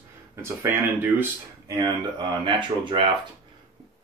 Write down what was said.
It's a fan-induced and natural draft.